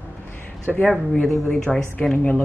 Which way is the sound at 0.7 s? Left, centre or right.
Centre.